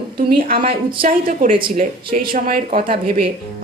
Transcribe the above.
তুমি আমায় উৎসাহিত করেছিলে, সেই সময়ের কথা ভেবে।